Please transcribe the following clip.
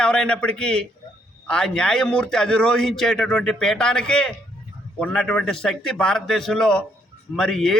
ఎవరైనప్పటికీ ఆ న్యాయమూర్తి అధిరోహించేటటువంటి పీఠానికి ఉన్నటువంటి శక్తి భారతదేశంలో మరి ఏ